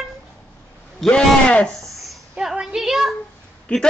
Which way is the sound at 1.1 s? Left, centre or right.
Centre.